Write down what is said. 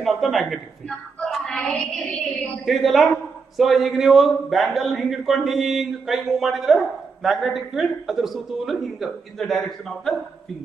Of the magnetic field. ತಿಳಿದಲ್ಲ? So ಈಗ ನೀವು bangle ಹಿಂಗ್ ಇಟ್ಕೊಂಡು ಹಿಂಗ್ ಕೈ ಮೂವ್ ಮಾಡಿದ್ರೆ ಮ್ಯಾಗ್ನೆಟಿಕ್ ಫೀಲ್ಡ್ ಅದ್ರ ಸುತ್ತಲೂ ಹಿಂಗ in the direction of the finger.